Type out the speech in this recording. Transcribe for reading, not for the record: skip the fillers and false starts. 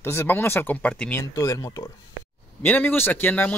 Entonces vámonos al compartimiento del motor. Bien amigos, aquí andamos.